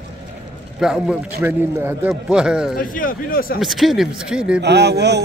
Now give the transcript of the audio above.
باعوا ب 80. هذا باه مسكيني مسكيني.